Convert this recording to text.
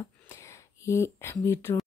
ഈ ബീട്രൂട്ട്.